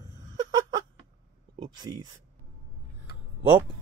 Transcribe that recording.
Oopsies. Well,